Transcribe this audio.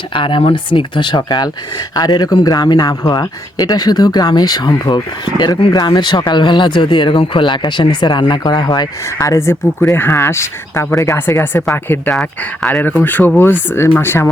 আর এমন স্নিগ্ধ সকাল আর এরকম গ্রামীণ আবহাওয়া, এটা শুধু গ্রামে সম্ভব। এরকম গ্রামের সকালবেলা যদি এরকম খোলা আকাশের নিচে রান্না করা হয়, আর এই যে পুকুরে হাঁস, তারপরে গাছে গাছে পাখির ডাক, আর এরকম সবুজ।